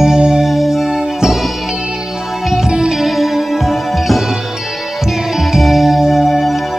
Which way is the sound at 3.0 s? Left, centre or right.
Centre.